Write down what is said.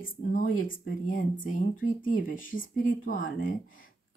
noi experiențe intuitive și spirituale.